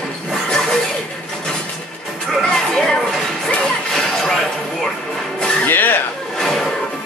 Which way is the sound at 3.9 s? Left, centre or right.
Centre.